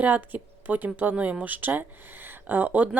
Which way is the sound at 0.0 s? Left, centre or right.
Right.